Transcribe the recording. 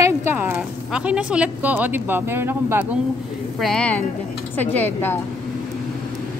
Subscribe ka ha. Okay, nasulat ko, o, di ba? Meron akong bagong friend sa Jeddah.